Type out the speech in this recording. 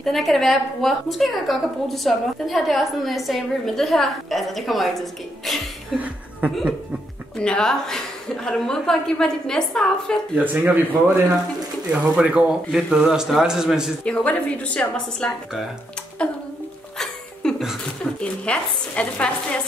Den her kan det være, jeg bruger. Måske kan jeg godt kan bruge til sommer. Den her, det er også en savory, men det her, altså det kommer ikke til at ske. Nå, har du mod på at give mig dit næste outfit? Jeg tænker, vi prøver det her. Jeg håber, det går lidt bedre størrelsesmæssigt. Jeg håber, det er, fordi du ser mig så slank. Gør jeg. En hat er det første, jeg